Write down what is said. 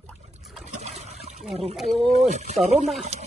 រុនអើយតរុនណា។